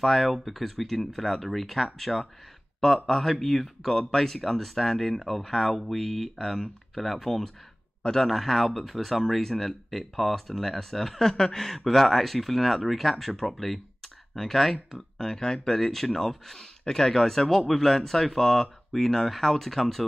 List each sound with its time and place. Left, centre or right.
0.0 s speech: centre
11.1 s speech: centre
15.8 s speech: centre